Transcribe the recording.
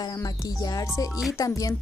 Para maquillarse y también.